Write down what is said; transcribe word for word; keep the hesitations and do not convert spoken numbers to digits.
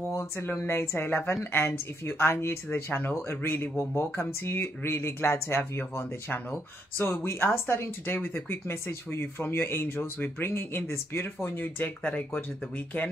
World Illuminator eleven, and if you are new to the channel, a really warm welcome to you. Really glad to have you on the channel. So we are starting today with a quick message for you from your angels. We're bringing in this beautiful new deck that I got at the weekend.